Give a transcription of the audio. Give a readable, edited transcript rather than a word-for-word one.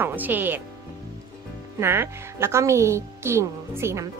2 เฉด นะ แล้วก็มีกิ่งสีน้ำ